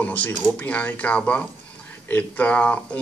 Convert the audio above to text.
Konosí hopi aña kaba. E ta un.